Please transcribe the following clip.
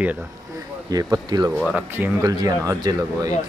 ये पत्ती लगवा रखी है अंकल जी ने, आज लगवाई थी।